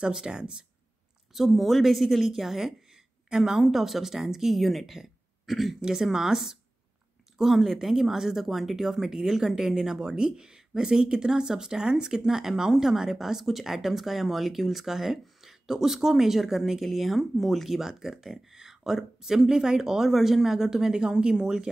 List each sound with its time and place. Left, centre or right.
0.0 s speech: centre
1.3 s speech: centre
5.8 s speech: centre